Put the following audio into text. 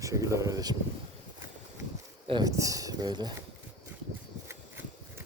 Teşekkürler kardeşim. Evet, böyle.